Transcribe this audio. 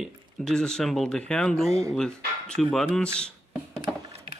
Disassemble the handle with two buttons.